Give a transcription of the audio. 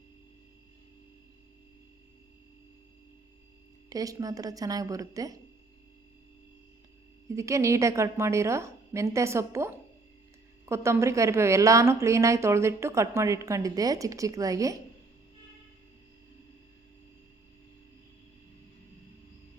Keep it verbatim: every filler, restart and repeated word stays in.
Taste ಮಾತ್ರ ಚೆನ್ನಾಗಿ ಬರುತ್ತೆ. ಇದಕ್ಕೆ ನೀಟಾಗಿ ಕಟ್ ಮಾಡಿರೋ ಮೆಂತ್ಯ ಸೊಪ್ಪು, ಕೊತ್ತಂಬರಿ, ಕರಿಬೇವು ಎಲ್ಲನೂ ಕ್ಲೀನಾಗಿ ತೊಳೆದಿಟ್ಟು ಕಟ್ ಮಾಡಿ ಇಟ್ಕೊಂಡಿದ್ದೆ ಚಿಕ್ಕ ಚಿಕ್ಕದಾಗಿ.